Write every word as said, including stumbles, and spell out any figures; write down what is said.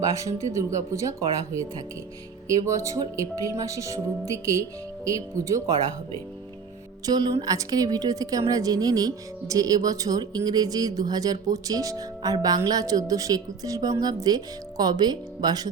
বাসন্তী দুর্গাপূজা করা হয়ে থাকে। এবছর এপ্রিল মাসের শুরুর দিকেই এই পুজো করা হবে। চলুন, আজকের এই ভিডিও থেকে আমরা জেনে নিই যে এবছর ইংরেজি দু হাজার পঁচিশ আর বাংলা চোদ্দোশো একত্রিশ বঙ্গাব্দে কবে বাসন্তী।